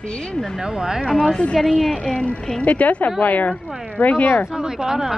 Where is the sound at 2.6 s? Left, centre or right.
Left.